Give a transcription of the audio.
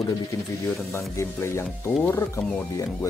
Udah bikin video tentang gameplay yang tour, kemudian gue